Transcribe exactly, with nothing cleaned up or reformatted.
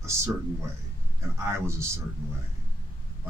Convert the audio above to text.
a certain way, and I was a certain way.